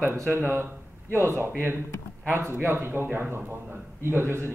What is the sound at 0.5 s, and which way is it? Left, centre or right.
A man's voice, right.